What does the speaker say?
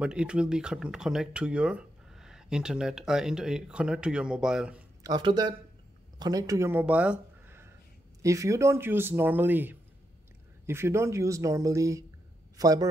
But it will be connect to your internet, connect to your mobile. After that, connect to your mobile. If you don't use normally fiber.